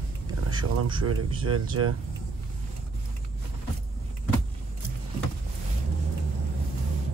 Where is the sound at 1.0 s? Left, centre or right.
Right.